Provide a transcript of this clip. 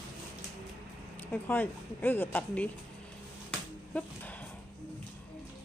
ค่อยๆ เออ ตัดดี ฮึบ